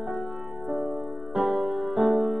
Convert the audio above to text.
(no speech)